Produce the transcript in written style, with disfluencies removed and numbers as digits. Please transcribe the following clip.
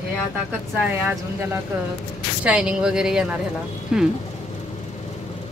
हे आता कच्चा आहे, अजून त्याला शायनिंग वगैरे येणार ह्याला.